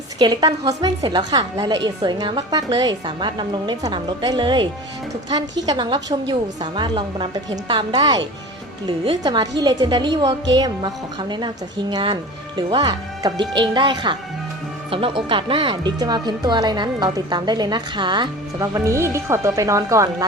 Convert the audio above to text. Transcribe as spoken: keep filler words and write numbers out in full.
Skeleton Horseman เสร็จแล้วค่ะ รายละเอียดสวยงามมาก ๆ เลย สามารถนำลงเล่นสนามรบได้เลย ทุกท่านที่กำลังรับชมอยู่สามารถลองนำไป paint ตามได้ หรือจะมาที่ Legendary War Game มาขอคำแนะนำจากทีมงาน หรือว่ากับดิกเองได้ค่ะ สำหรับโอกาสหน้าดิกจะมา paint ตัวอะไรนั้น เราติดตามได้เลยนะคะสำหรับวันนี้ดิกขอตัวไปนอนก่อนลา